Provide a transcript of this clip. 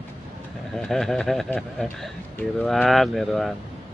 Irwan, Irwan.